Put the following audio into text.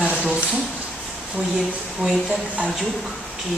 Cardoso, poetak ayuk.